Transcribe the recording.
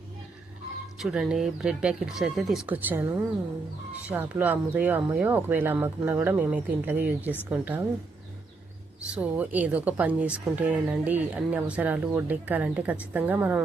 చూడండి, bread packets అయితే తీసుకొచ్చాను. షాప్లో అమ్ముతాయో అమ్మయో, ఒకవేళ అమ్మకున్నా కూడా మేమైతే ఇంట్లో యూజ్ చేసుకుంటాం. సో ఏదో ఒక పని చేసుకుంటేనేనండి అన్ని అవసరాలు ఒడ్డెక్కాలంటే ఖచ్చితంగా మనం.